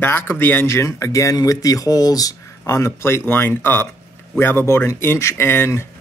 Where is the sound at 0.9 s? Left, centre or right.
Left.